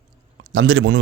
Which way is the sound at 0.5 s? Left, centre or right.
Right.